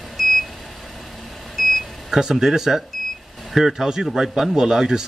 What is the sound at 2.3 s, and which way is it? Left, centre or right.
A man's voice, centre.